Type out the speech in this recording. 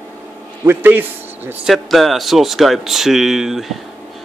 With these, set the oscilloscope to